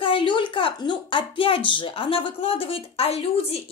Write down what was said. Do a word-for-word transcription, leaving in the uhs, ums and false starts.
Люлька, ну, опять же, она выкладывает о Люде.